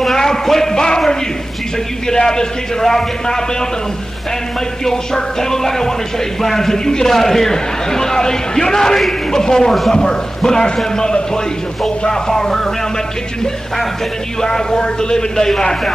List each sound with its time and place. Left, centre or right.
0.5 s a sound: centre
2.0 s a man's voice: centre
4.8 s a man's voice: centre
14.4 s a man's voice: left